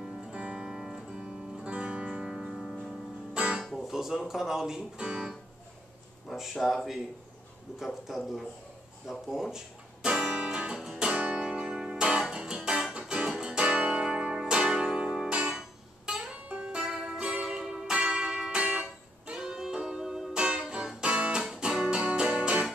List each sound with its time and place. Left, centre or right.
0.0 s music: centre
3.3 s music: centre
3.6 s music: centre
4.3 s speech: centre
6.2 s speech: centre
8.1 s speech: centre
10.0 s music: centre